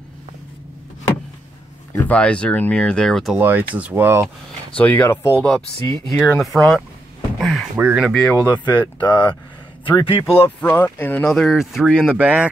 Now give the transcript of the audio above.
Your visor and mirror there with the lights as well. So you got a fold up seat here in the front where you're going to be able to fit 3 people up front and another 3 in the back.